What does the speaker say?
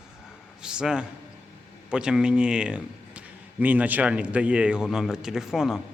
Все. Потім мені мій начальник дає його номер телефона.